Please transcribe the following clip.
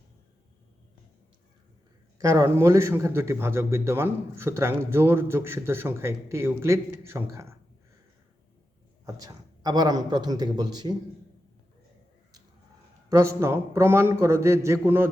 কারণ মৌলিক সংখ্যার দুটি ভাজক বিদ্যমান, সুতরাং জোড় যোগসিদ্ধ সংখ্যা একটি ইউক্লিড সংখ্যা। আচ্ছা, আবার আমি প্রথম থেকে বলছি। প্রশ্ন, প্রমাণ করো যে যে কোনো